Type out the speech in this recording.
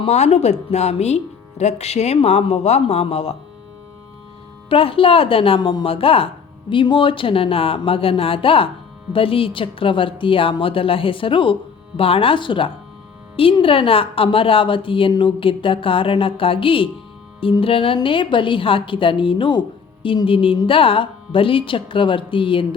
ಮಾಮಾನುಬಧ್ನಾಮಿ ರಕ್ಷೆ ಮಾಮವ ಮಾಮವ. ಪ್ರಹ್ಲಾದನ ಮೊಮ್ಮಗ ವಿಮೋಚನನ ಮಗನಾದ ಬಲಿ ಚಕ್ರವರ್ತಿಯ ಮೊದಲ ಹೆಸರು ಬಾಣಾಸುರ. ಇಂದ್ರನ ಅಮರಾವತಿಯನ್ನು ಗೆದ್ದ ಕಾರಣಕ್ಕಾಗಿ ಇಂದ್ರನನ್ನೇ ಬಲಿ ಹಾಕಿದ ನೀನು ಇಂದಿನಿಂದ ಬಲಿಚಕ್ರವರ್ತಿ ಎಂದು.